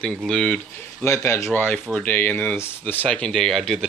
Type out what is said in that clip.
Glued, let that dry for a day, and then the second day I did the